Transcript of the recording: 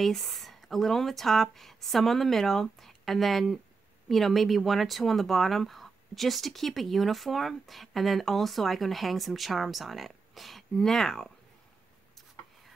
A little on the top, some on the middle, and then, you know, maybe one or two on the bottom, just to keep it uniform. And then also I'm going to hang some charms on it. Now,